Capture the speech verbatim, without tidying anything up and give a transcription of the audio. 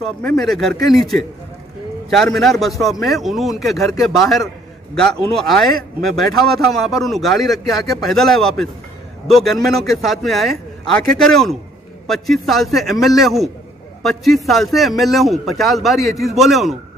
Stop में, मेरे घर के नीचे चार मीनार बस स्टॉप में उन्होंने उनके घर के बाहर उन्होंने आए, मैं बैठा हुआ था वहां पर, उन्होंने गाड़ी रख के आके पैदल आए वापस, दो गनमैनों के साथ में आए, आके करे उन्होंने पच्चीस साल से एमएलए हूँ, पच्चीस साल से एमएलए हूँ, पचास बार ये चीज बोले उन्होंने।